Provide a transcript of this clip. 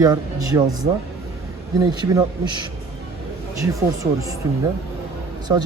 Diğer cihazla. Yine 2060 GeForce var üstünde. Sadece